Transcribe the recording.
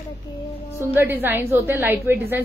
सुंदर डिजाइन होते हैं, light weight design.